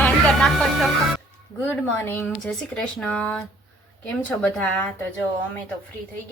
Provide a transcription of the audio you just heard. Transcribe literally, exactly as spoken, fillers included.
અંદર નાખો છો. ગુડ મોર્નિંગ, જય શ્રી કૃષ્ણ. કેમ છો બધા? તો જો, અમે તો ફ્રી થઈ.